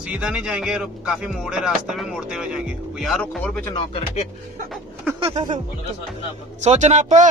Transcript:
सीधा नहीं जाएंगे, काफी मोड़ है रास्ते में, मोड़ते हुए जाएंगे। यार खोल पीछे नॉक करेंगे। सोचना आप।